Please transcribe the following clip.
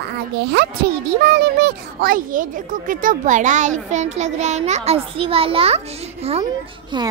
आ गए हैं 3D वाले में और ये देखो कितना बड़ा एलिफेंट लग रहा है ना, असली वाला। हम हैं।